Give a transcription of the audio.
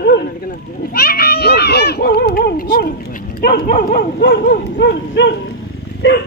Halika na.